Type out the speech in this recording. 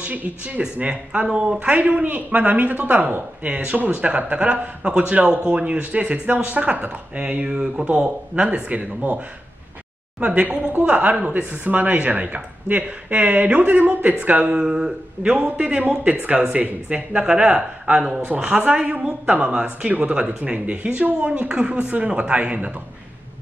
1ですね。大量に、波板トタンを、処分したかったから、こちらを購入して切断をしたかったということなんですけれども、凸凹があるので進まないじゃないか。で、両手で持って使う製品ですね。だから、その端材を持ったまま切ることができないんで、非常に工夫するのが大変だと。